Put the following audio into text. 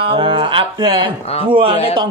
Nah, update. Buane.